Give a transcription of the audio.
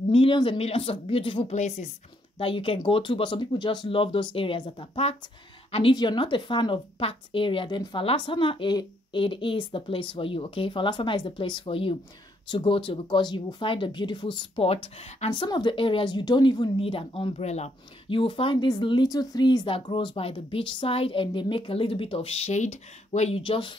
Millions and millions of beautiful places that you can go to, but some people just love those areas that are packed. And if you're not a fan of packed area, then Falasarna, it is the place for you, okay? Falasarna is the place for you to go to because you will find a beautiful spot. And some of the areas you don't even need an umbrella. You will find these little trees that grows by the beach side, and they make a little bit of shade where you just